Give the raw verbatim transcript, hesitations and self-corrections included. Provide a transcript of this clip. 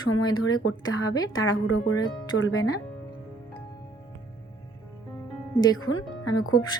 সময় ধরে করতে হবে, তাড়াহুড়ো করে চলবে না। দেখুন, আমি খুব।